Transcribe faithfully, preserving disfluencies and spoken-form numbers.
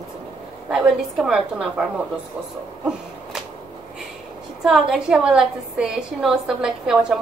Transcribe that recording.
To me. Like when this camera turn off, her mouth just go so. She talk and she have a lot to say. She knows stuff like if you watch a